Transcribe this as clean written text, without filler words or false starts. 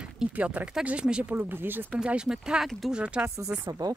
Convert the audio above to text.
i Piotrek. Tak żeśmy się polubili, że spędzaliśmy tak dużo czasu ze sobą.